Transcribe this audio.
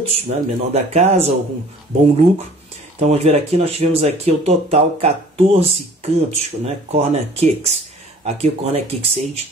Né, menor da casa ou com bom lucro. Então vamos ver aqui, nós tivemos aqui o total 14 cantos, né, corner kicks. Aqui o corner kicks.